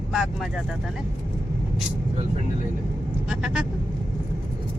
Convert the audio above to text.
બાગમાં જતા હતા ને? ગર્લફ્રેન્ડને લઈને.